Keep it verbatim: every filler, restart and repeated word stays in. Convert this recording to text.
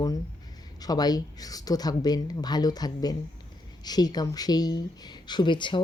সবাই সুস্থ থাকবেন, ভালো থাকবেন, সেই কাম সেই শুভেচ্ছাও।